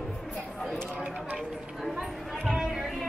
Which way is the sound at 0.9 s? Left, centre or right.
Right.